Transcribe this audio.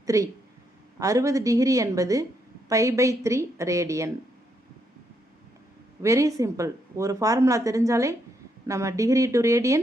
3. 60 degree என்பது pi by 3 radian. Very simple. ஒரு formula தெரிஞ்சாலே நம்ம degree to radian.